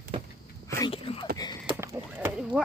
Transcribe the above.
What?